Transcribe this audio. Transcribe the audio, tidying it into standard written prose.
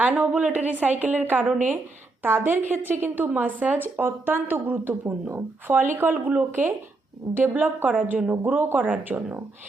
অ্যানোভুলেটরি সাইকেলের কারণে, তাদের ক্ষেত্রে কিন্তু মাসাজ অত্যন্ত গুরুত্বপূর্ণ ফলিকলগুলোকে ডেভেলপ করার জন্য, গ্রো করার জন্য।